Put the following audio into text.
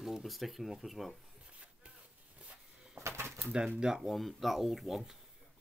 We'll be sticking them up as well. Then that one, that old one,